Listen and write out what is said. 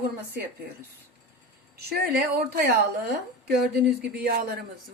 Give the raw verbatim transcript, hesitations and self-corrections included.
Kavurması yapıyoruz. Şöyle orta yağlı, gördüğünüz gibi yağlarımız.